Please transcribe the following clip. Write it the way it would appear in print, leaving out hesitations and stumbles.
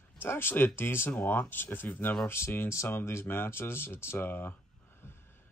It's actually a decent watch if you've never seen some of these matches. It's